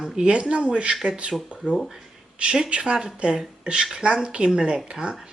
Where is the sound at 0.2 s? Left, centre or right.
Right.